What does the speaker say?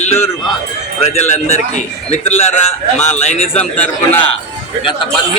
నెల్లూరు ప్రజలందరికీ మిత్రులారా, మా లయనిజం తరపున గత 15